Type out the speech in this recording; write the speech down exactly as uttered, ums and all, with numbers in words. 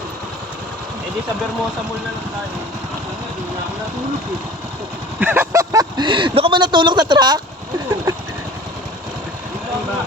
Eh di sa Vermosa Mall na lang tayo. Ako nga, di nga ako natulog eh. Doon ka ba natulog sa truck? Oo.